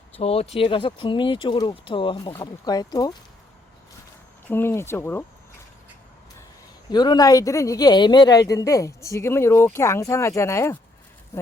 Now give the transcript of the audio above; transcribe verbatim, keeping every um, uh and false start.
저 뒤에 가서 국민이 쪽으로부터 한번 가볼까요? 또 국민이 쪽으로. 요런 아이들은 이게 에메랄드인데 지금은 이렇게 앙상하잖아요.